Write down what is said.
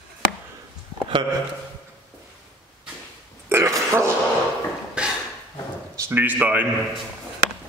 Sneeze time.